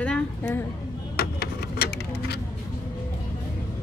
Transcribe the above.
¿Verdad? Ajá.